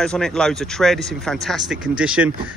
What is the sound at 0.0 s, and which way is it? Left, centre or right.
Speech, centre.